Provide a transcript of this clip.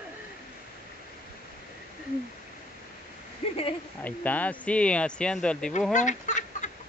Ahí está, siguen haciendo el dibujo.